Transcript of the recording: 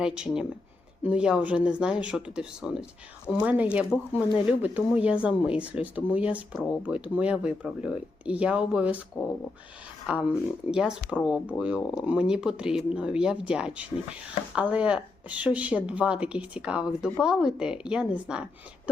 Реченнями. Ну, я вже не знаю, що туди всунуть. У мене є Бог мене любить, тому я замислюсь, тому я спробую, тому я виправлю. І я обов'язково. Я спробую, мені потрібно, я вдячний. Але що ще два таких цікавих додати, я не знаю.